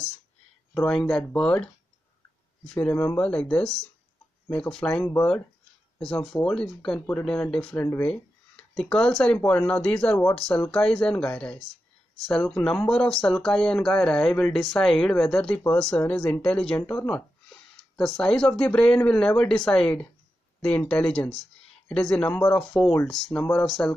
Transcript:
Drawing that bird, if you remember, like this, make a flying bird with some fold. If you can put it in a different way. The curls are important. Now these are what? Sulci and gyri. Number of sulci and gyri will decide whether the person is intelligent or not. The size of the brain will never decide the intelligence. It is the number of folds, number of sulci.